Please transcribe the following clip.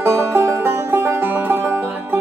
(no speech)